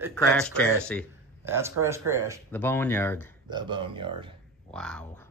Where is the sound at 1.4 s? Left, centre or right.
Centre.